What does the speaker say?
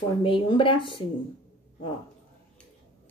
Formei um bracinho, ó.